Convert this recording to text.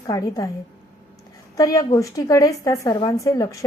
काढीत आहेत. तर या गोष्टीकडेच त्या सर्वांचे लक्ष.